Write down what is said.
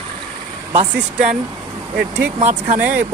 Bus stand এর ঠিক মাঝখানে।